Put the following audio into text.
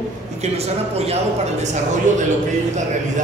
Y que nos han apoyado para el desarrollo de lo que es la realidad.